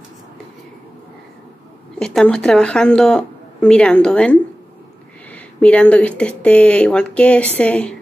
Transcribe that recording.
Estamos trabajando mirando, ¿ven? Mirando que este esté igual que ese.